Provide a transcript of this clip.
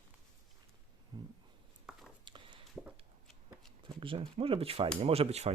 Także może być fajnie, może być fajnie.